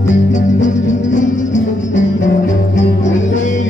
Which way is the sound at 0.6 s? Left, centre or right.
Left.